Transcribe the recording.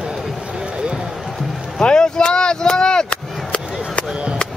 Ayo semangat, semangat.